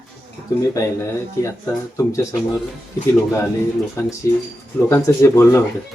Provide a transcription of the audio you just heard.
तुम्ही पाहिलं की आता तुमच्यासमोर किती लोक आले, लोकांचं जे बोलणं होतं.